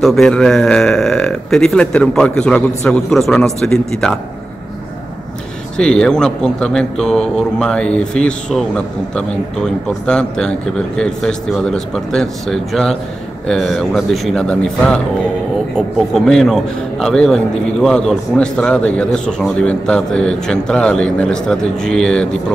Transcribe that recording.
Per riflettere un po' anche sulla nostra cultura, sulla nostra identità. Sì, è un appuntamento ormai fisso, un appuntamento importante anche perché il Festival delle Spartenze già una decina d'anni fa o poco meno aveva individuato alcune strade che adesso sono diventate centrali nelle strategie di promozione.